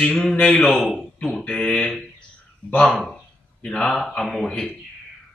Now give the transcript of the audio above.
Sing neilo tuute bang in a mu hi.